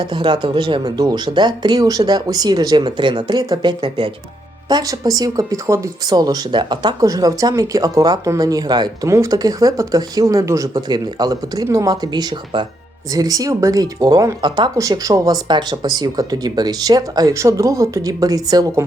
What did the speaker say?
Грати в режими Duo ШД, Тріо ШД, усі режими 3 на 3 та 5 на 5. Перша пасівка підходить в соло ШД, а також гравцям, які акуратно на ній грають, тому в таких випадках хіл не дуже потрібний, але потрібно мати більше ХП. З гірсів беріть урон, а також якщо у вас перша пасівка, тоді беріть щит, а якщо друга, тоді беріть силу.